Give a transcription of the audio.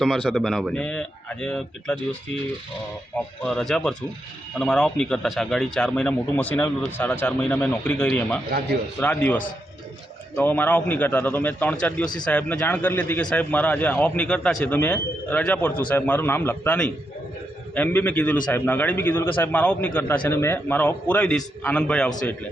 તમારી સાથે બનાવ બન્યો? મેં આજે કેટલા દિવસથી ઓફ રજા પર છું અને મારા ઓફ નીકળતા છે. આ ગાડી 4 મહિના મોટું મશીન આવેલું તો 4.5 મહિના મેં નોકરી કરી એમાં. રાત દિવસ. રાત દિવસ. તો મારા ઓફ નીકળતા હતા, તો મેં 3-4 દિવસથી સાહેબને જાણ કરી લીધી કે સાહેબ, મારા આજે ઓફ નીકળતા છે તો મેં રજા પર છું, સાહેબ, મારું નામ લખતા નહીં. એમ બી મેં કીધેલું સાહેબને, અગાડી બી કીધેલું કે સાહેબ, મારા ઓફ નીકળતા છે અને મેં મારા ઓફ પુરાવી દઈશ, આનંદભાઈ આવશે એટલે.